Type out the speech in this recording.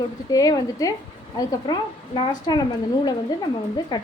தொடுத்துட்டே வந்துட்டு அதுக்கப்புறம் லாஸ்ட்டாக நம்ம அந்த நூலை வந்து நம்ம வந்து கட்.